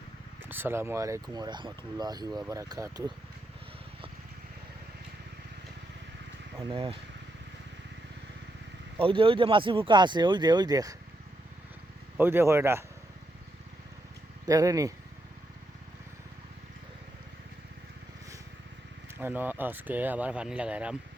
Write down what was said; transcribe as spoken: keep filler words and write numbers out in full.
আসসালামু আলাইকুম রহমতুল্লাহি ওবারাকাতু। মানে ওই যে ওই যে মাছি বুকা আছে, ওই দে ওই দেখ, ওই দেখো, এটা দেখেনি। আজকে আবার পানি লাগাইলাম।